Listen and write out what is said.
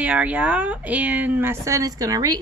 We are, y'all, and my son is going to reach.